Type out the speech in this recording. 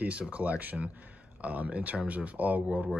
Piece of collection in terms of all World War